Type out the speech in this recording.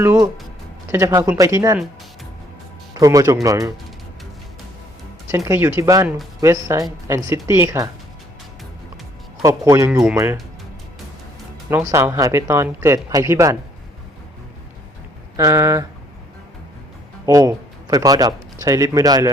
รู้ ฉันจะพาคุณไปที่นั่น เธอมาจากไหน ฉันเคยอยู่ที่บ้านเวสต์ไซด์แอนด์ซิตี้ค่ะ ครอบครัวยังอยู่ไหม น้องสาวหายไปตอนเกิดภัยพิบัติ โอ้ ไฟฟ้าดับใช้ลิฟต์ไม่ได้แล้ว